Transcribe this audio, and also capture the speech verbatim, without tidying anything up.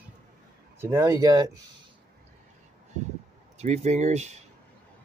So now you got three fingers.